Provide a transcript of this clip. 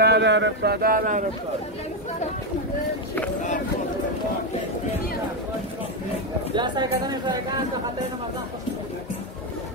بیا سعی کردن.